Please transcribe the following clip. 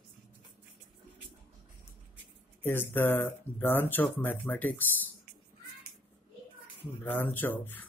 is the branch of mathematics, branch of